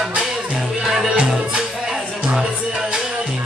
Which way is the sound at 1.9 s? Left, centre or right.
Centre.